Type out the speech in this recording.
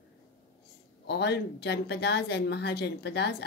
All Janpadas and Mahajanapadas